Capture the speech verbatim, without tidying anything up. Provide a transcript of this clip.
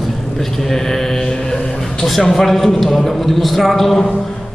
Perché possiamo fare di tutto, l'abbiamo dimostrato.